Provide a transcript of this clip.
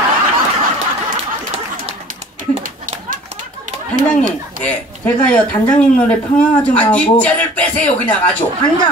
단장님. 예. 제가요 단장님 노래 평양 아줌마하고. 아, 입자를 빼세요 그냥 아주. 단장.